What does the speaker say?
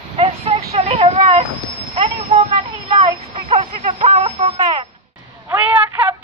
And sexually harass any woman he likes because he's a powerful man. We are